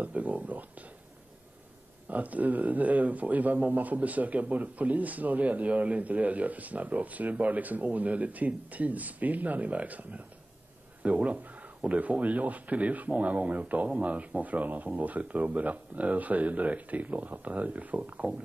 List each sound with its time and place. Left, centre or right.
0.0 s speech: right
2.0 s speech: right